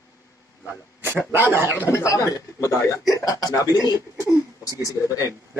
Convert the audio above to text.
Lala. Lala, ako na nagsabi. Madaya. Sinabi ni. O sige, sige, letter M.